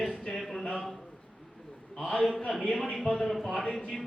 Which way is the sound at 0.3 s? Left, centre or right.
Centre.